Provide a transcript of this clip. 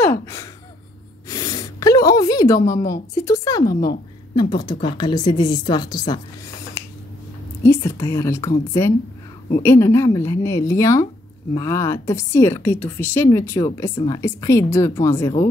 قال له on vit dans maman, c'est tout ça maman. N'importe quoi. قال له c'est des histoires tout ça. ياسر طيارة ال conte zen. وأنا نعمل هنا lien مع تفسير لقيته في chaîne YouTube اسمها Esprit 2.0.